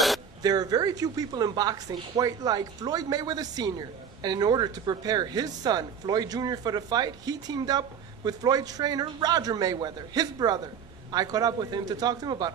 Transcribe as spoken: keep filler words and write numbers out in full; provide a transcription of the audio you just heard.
There are very few people in boxing quite like Floyd Mayweather Senior And in order to prepare his son, Floyd Junior, for the fight, he teamed up with Floyd's trainer, Roger Mayweather, his brother. I caught up with him to talk to him about